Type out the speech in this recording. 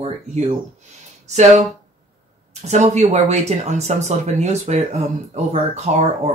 You. So some of you were waiting on some sort of a news where, over a car or